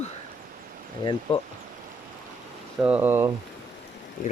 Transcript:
Ayan po. So,